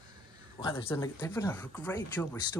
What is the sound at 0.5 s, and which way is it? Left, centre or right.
Speech, centre.